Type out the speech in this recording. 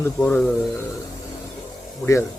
போகிறது முடியாது.